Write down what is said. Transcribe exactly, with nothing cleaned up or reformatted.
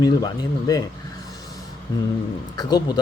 고민을 많이 했는데 음, 그거보다.